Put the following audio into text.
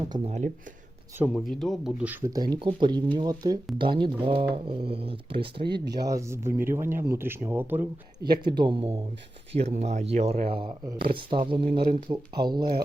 На каналі. В цьому відео буду швиденько порівнювати дані два пристрої для вимірювання внутрішнього опору. Як відомо, фірма EOREA представлена на ринку, але